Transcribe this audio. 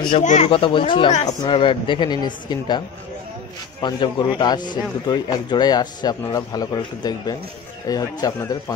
পাঞ্জাব গরুর কথা বলছিলাম, আপনারা দেখে নিন স্ক্রিনটা। পাঞ্জাব গরুটা আসছে, দুটোই এক জোড়াই আসছে, আপনারা ভালো করে একটু দেখবেন। এই হচ্ছে আপনাদের।